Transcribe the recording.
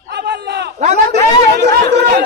আবার।